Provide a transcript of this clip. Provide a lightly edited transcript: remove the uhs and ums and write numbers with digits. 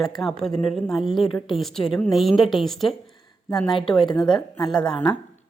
ഇളക്കാം. അപ്പോൾ ഇതിനൊരു നല്ലൊരു ടേസ്റ്റ് വരും. നെയ്യിന്റെ ടേസ്റ്റ് നന്നായിട്ട് വരുന്നത് നല്ലതാണ്.